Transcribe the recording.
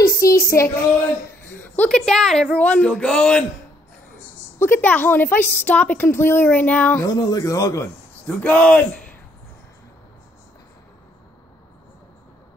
Seasick. Going. Look at that, everyone. Still going. Look at that, hold on. If I stop it completely right now. No, look, they're all going. Still going.